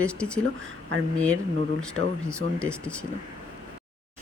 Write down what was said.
Tasty ছিল, আর মেয়ের নুডলসটাও ভীষণ টেস্টি ছিল।